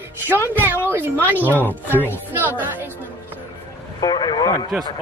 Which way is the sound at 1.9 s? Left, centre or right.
Right.